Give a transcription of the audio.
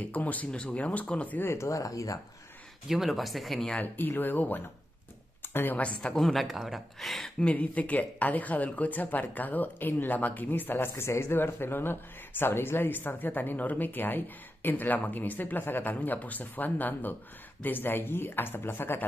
Como si nos hubiéramos conocido de toda la vida. Yo me lo pasé genial. Y luego, bueno, además está como una cabra. Me dice que ha dejado el coche aparcado en La Maquinista. Las que seáis de Barcelona sabréis la distancia tan enorme que hay entre La Maquinista y Plaza Cataluña. Pues se fue andando desde allí hasta Plaza Cataluña.